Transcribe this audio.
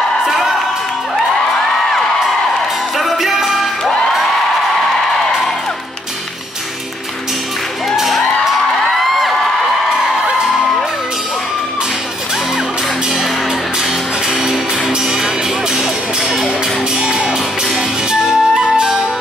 Ça va? Ça va bien?